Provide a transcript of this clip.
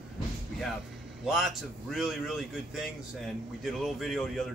We have lots of really, really good things, and we did a little video the other